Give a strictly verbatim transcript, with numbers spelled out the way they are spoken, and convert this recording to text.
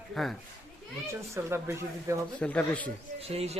হ্যাঁ। বুঝছেন, সেলটা বেশি দিতে হবে। সেলটা বেশি। সেই হিসাবে।